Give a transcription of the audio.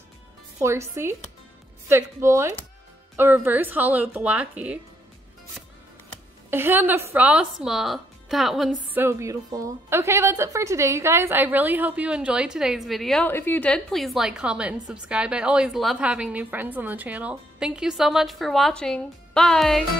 Horsea, Thick Boy, a reverse holo Thwackey, and a Frosmoth. That one's so beautiful. Okay, that's it for today, you guys. I really hope you enjoyed today's video. If you did, please like, comment, and subscribe. I always love having new friends on the channel. Thank you so much for watching. Bye!